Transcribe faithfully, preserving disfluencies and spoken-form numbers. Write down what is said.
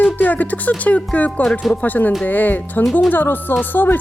체육대학교 특수체육교육과를 졸업하셨는데 전공자로서 수업을